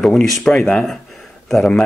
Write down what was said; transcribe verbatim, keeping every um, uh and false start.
But when you spray that, that'll match.